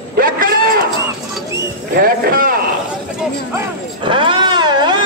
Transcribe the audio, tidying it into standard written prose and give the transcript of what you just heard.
ఎక్కడ? కేక.